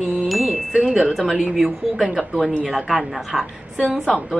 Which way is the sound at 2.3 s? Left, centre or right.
Centre.